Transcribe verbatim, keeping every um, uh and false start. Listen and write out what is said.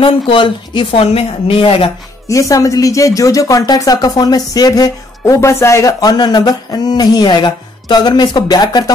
Unknown call ये phone में नहीं आएगा। ये समझ लीजिए जो जो कॉन्टैक्ट्स आपका फोन में सेव है वो बस आएगा, अननोन नंबर नहीं आएगा। तो अगर मैं इसको बैक करता हूँ।